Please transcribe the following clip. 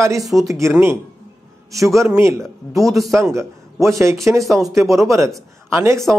सूत गिरणी, sugar mill, दूध संघ व शैक्षणिक संस्थेबरोबरच अनेक.